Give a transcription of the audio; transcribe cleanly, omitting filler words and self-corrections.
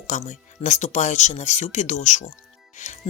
Наступаючи на всю підошву.